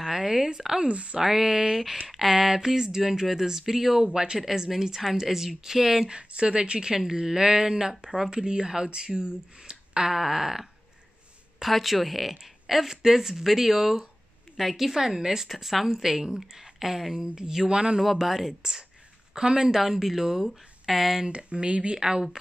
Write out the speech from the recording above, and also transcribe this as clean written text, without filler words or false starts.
Guys, I'm sorry. Please do enjoy this video. Watch it as many times as you can so that you can learn properly how to part your hair. If this video, like if I missed something and you want to know about it, comment down below and maybe I will.